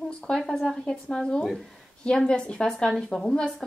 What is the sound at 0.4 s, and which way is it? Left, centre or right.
Speech, centre.